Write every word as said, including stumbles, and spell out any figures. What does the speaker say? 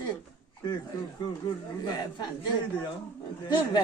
Şey, kır, kır, kır, Efendi. Şeydi ya. Dur be.